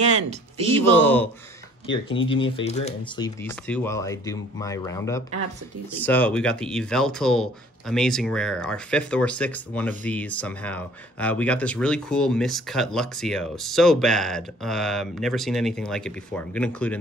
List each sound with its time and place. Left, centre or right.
0.0 s speech: right
0.9 s speech: centre
2.5 s speech: left; by 17.0 s centre